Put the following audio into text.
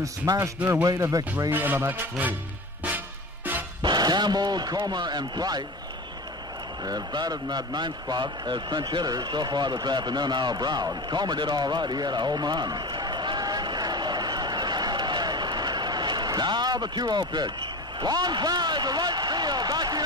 Smashed their way to victory in the next three. Campbell, Comer, and Price have batted in that ninth spot as pinch hitters so far this afternoon. Now Brown. Comer did all right. He had a home run. Now the 2-0 pitch. Long drive to right field, backing